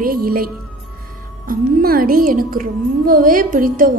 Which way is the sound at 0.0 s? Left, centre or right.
Right.